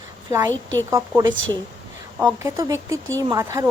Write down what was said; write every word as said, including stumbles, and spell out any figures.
Flight take off করেছে। অজ্ঞাত ব্যক্তিটি মাথার।